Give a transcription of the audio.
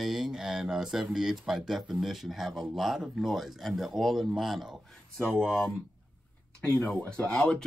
And 78s by definition have a lot of noise, and they're all in mono. So, you know, so our